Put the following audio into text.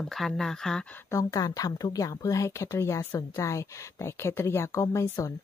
ำคัญนะคะ ต้องการทำทุกอย่างเพื่อให้แคทริยาสนใจ แต่แคทริยาก็ไม่สน